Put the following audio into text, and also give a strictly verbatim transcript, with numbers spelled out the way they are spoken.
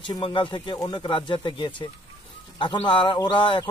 পশ্চিমবাঙ্গাল থেকে অনেক রাজ্যতে গিয়েছে। এখন আর ওরা এখন।